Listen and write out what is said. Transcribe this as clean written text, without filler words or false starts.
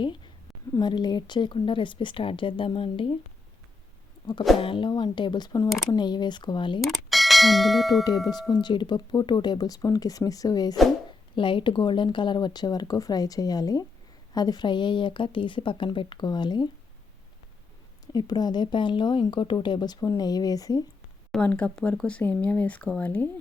మరి లేట్ చేయకుండా recipe start చేద్దామండి. ఒక ప్యాన్లో 1 టేబుల్ స్పూన్ వరకు నెయ్యి వేసుకోవాలి. అందులో 2 టేబుల్ స్పూన్ జీడిపప్పు, 2 టేబుల్ స్పూన్ కిస్మిస్ వేసి light golden colour వచ్చే వరకు ఫ్రై చేయాలి. అది ఫ్రై అయ్యాక తీసి పక్కన పెట్టుకోవాలి. ఇప్పుడు అదే ప్యాన్లో ఇంకో 2 టేబుల్ స్పూన్ నెయ్యి వేసి 1 కప్ వరకు సేమియా వేసుకోవాలి.